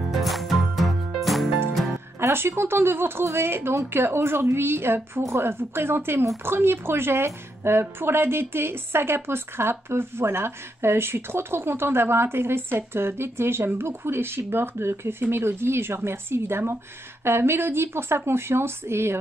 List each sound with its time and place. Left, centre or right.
0.1 s music: centre
2.1 s speech: right